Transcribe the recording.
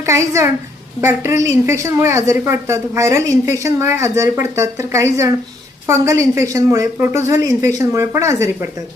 काही जण बॅक्टेरियल इन्फेक्शनमुळे आजारी पडतात, व्हायरल इन्फेक्शनमुळे आजारी पडतात, तर काही जण फंगल इन्फेक्शनमुळे, प्रोटोझोअल इन्फेक्शनमुळे पण आजारी पडतात.